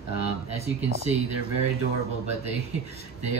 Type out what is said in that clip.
As you can see, they're very adorable, but they